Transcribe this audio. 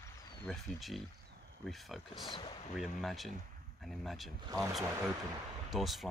Refugee, refocus, reimagine and imagine. Arms wide open, doors flying.